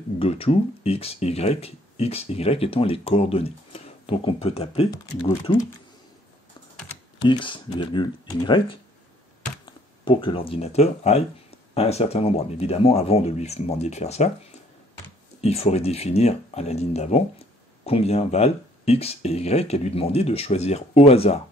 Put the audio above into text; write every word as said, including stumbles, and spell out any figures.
Go to, X, Y, X, Y étant les coordonnées. Donc on peut appeler go to x, y pour que l'ordinateur aille à un certain endroit. Mais évidemment, avant de lui demander de faire ça, il faudrait définir à la ligne d'avant combien valent x et y et lui demander de choisir au hasard.